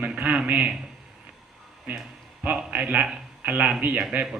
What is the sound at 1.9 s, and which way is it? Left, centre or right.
Speech, right.